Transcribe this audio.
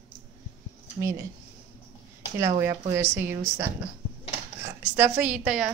Miren. Y la voy a poder seguir usando. Está feíta ya.